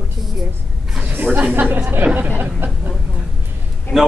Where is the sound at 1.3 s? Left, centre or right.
Centre.